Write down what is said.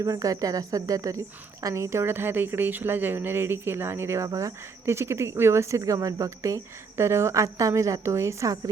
पण करते आता सध्या तरी. आणि तेवढ्यात आहे तर इकडे इशूला जयूने रेडी केलं आणि रेवा बघा तिची किती व्यवस्थित गमत बघते. तर आत्ता आम्ही जातो आहे साक्री.